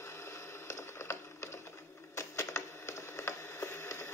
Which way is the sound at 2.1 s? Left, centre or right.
Left.